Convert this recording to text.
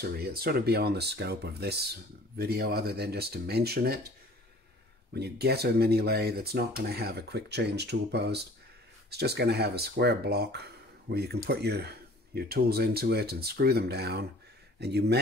It's sort of beyond the scope of this video other than just to mention it. When you get a mini lathe, it's not going to have a quick change toolpost. It's just going to have a square block where you can put your tools into it and screw them down. And you may